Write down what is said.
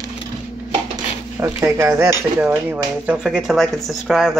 Okay, guys, I have to go anyways. Don't forget to like and subscribe.